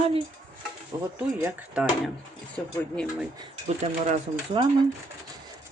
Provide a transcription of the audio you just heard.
Готуй як Таня. Сьогодні ми будемо разом з вами.